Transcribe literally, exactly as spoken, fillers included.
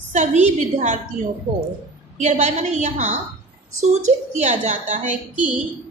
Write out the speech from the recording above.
सभी विद्यार्थियों को, हियर बाय माने यहाँ, सूचित किया जाता है कि।